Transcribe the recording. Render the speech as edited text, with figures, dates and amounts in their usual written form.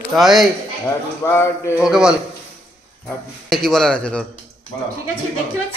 তাই ওকে বল, কি বলার আছে তোর? ঠিক আছে, দেখতে পাচ্ছিস?